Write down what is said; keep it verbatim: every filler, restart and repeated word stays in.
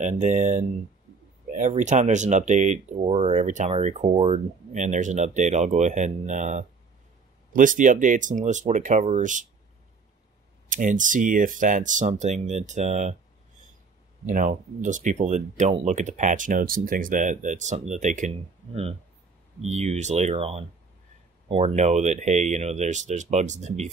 And then every time there's an update, or every time I record and there's an update, I'll go ahead and uh, list the updates and list what it covers and see if that's something that, uh, you know, those people that don't look at the patch notes and things, that that's something that they can uh, use later on, or know that, hey, you know, there's, there's bugs to be